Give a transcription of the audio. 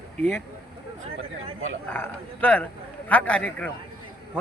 एक. तर हा कार्यक्रम.